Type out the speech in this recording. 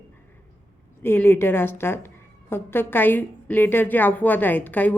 हे letter असतात. फक्त काही लेटर जे अपवाद आहेत, काही.